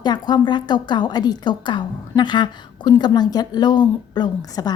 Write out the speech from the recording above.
จากความรักเก่าๆ อดีตเก่าๆนะคะ คุณกำลังจะโล่งโปร่งสบาย